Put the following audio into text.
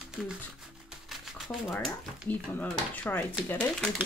good color, even when we try to get it with the